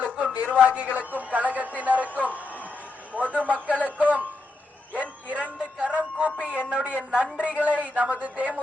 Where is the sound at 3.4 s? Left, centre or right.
Right.